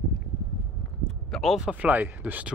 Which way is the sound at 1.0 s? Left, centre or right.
Centre.